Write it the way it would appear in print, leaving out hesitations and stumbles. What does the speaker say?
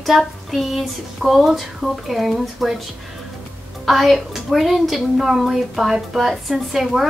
Picked up these gold hoop earrings, which I wouldn't normally buy, but since they were